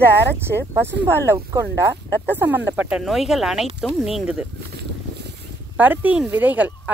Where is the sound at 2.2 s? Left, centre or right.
Right.